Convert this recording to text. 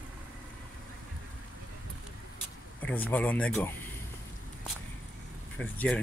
Rozwalonego przez dzielnych.